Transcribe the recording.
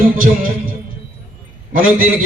కొంచెం మనం దీనికి.